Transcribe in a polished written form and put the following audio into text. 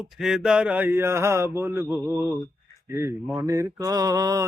মুখে দাঁড়াইয়া বলবো এই মনের কথা।